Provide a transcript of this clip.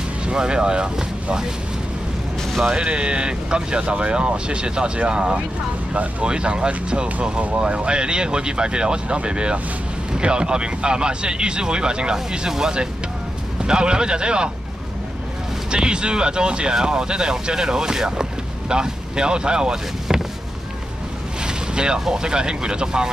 想爱欲爱啊，来，来，彼个感谢大家吼，谢谢大家哈。来，有一场按好好好，我来。哎，你彼飞机摆起来，我现场卖卖啦。去后面啊，嘛是玉师傅去摆先啦，玉师傅较济。来，有人欲食这无？这玉师傅也足好食的吼，这个用煎的就好食。来，听好菜后偌济？这啊，吼，这个显贵就足芳。